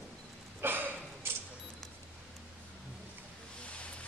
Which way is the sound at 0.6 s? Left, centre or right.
Right.